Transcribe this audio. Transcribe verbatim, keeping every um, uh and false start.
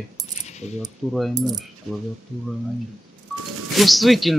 Клавиатура и мышь, клавиатура и мышь. Действительно.